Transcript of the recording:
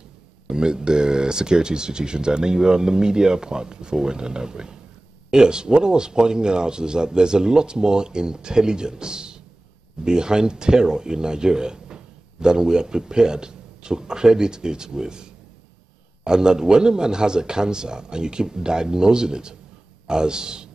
the security institutions, and then you were on the media part before we went on that break. Yes, what I was pointing out is that there's a lot more intelligence behind terror in Nigeria than we are prepared to credit it with. And that when a man has a cancer and you keep diagnosing it as